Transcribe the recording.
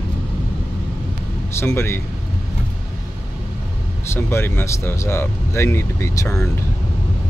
Somebody messed those up. They need to be turned.